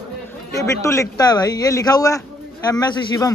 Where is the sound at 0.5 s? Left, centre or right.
Centre.